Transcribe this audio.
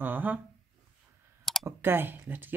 Ok, let's go.